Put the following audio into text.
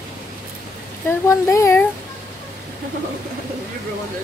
There's one there.